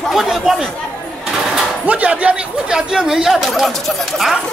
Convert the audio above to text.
Wode bɔ me. Wode adeɛ ne wode adeɛ wei ɛbɛbɔ me. Ah?